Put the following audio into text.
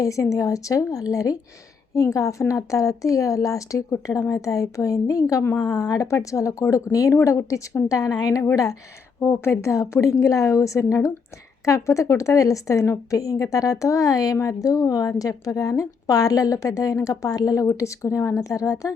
చేసింది కావచ్చు అల్లరి. ఇంకా half an hour తర్వాత ఇక లాస్ట్కి కుట్టడం అయితే అయిపోయింది. ఇంకా మా ఆడపడుచు వాళ్ళ కొడుకు నేను కూడా కుట్టించుకుంటా అని ఆయన కూడా ఓ పెద్ద పుడింగిలాగా కూర్చున్నాడు. కాకపోతే కుడితే తెలుస్తుంది నొప్పి. ఇంకా తర్వాత ఏమద్దు అని చెప్పగానే పార్లర్లో పెద్దగా అయినాక పార్లర్లో కుట్టించుకునేవన్న తర్వాత.